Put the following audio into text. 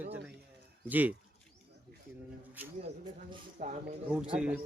नहीं है। जी। रोड से।